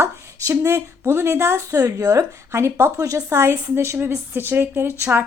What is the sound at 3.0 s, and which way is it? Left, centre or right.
Speech, right.